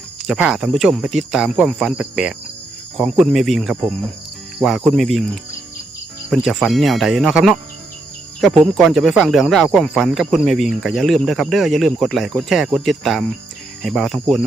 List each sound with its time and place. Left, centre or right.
0.3 s speech: centre